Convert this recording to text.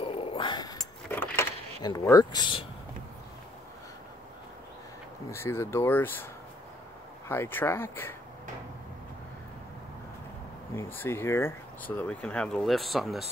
And works. You can see the doors HiTrac. You can see here so that we can have the lifts on this